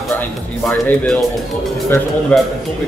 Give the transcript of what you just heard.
En je kan zien waar je heen wil, of diverse onderwerpen en topics.